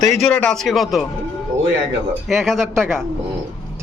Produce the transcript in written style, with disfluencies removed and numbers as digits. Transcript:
তো এই জোড়াটা আজকে কত? ওই 1000। 1000 টাকা।